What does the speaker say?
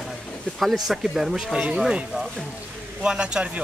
Li bħalissa kiber mhux ħażin. Iva. U għandna ċarvjol.